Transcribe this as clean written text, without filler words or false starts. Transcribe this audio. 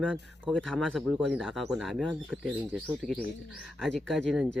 거기 담아서 물건이 나가고 나면 그때는 이제 소득이 되겠죠. 아직까지는 이제.